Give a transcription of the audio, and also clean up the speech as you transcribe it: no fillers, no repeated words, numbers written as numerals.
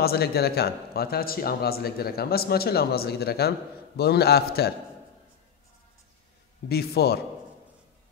ئامرازە لێکدەرەکان واتا چی؟ ئامرازە لێکدەرەکان بەسمان چە لە ئامرازە لێکدەرەکان؟ بۆ من after، before.